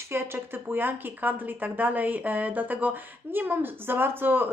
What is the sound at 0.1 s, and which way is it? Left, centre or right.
Speech, right.